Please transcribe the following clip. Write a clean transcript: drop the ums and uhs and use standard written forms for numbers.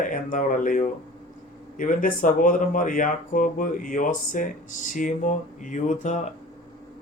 എന്നവളല്ലയോ? ഇവന്റെ സഹോദരന്മാർ യാക്കോബ്, യോസെ, ശീമോൻ, യൂദാ.